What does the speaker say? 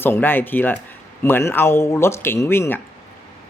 ส่งได้ทีละเหมือนเอารถเก๋งวิ่งอ่ะ